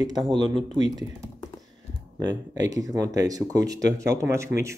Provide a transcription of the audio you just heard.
Que está rolando no Twitter, né? Aí o que que acontece? O Cold Turkey automaticamente.